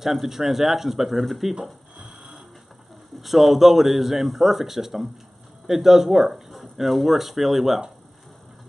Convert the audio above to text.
Attempted transactions by prohibited people. So although it is an imperfect system, it does work, and it works fairly well.